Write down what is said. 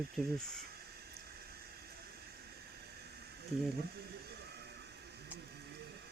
Öldürür diyelim.